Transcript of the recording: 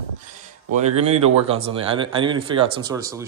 Well, you're gonna need to work on something. I need to figure out some sort of solution.